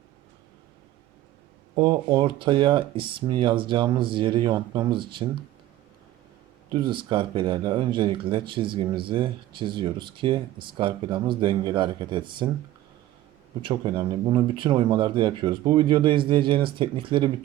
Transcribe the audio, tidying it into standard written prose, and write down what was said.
O ortaya ismi yazacağımız yeri yontmamız için düz ıskarpelayla öncelikle çizgimizi çiziyoruz ki ıskarpelamız dengeli hareket etsin. Bu çok önemli. Bunu bütün oymalarda yapıyoruz. Bu videoda izleyeceğiniz teknikleri